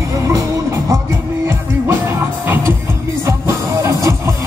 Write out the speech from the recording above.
The moon, hugging me everywhere. Give me some power, let's just.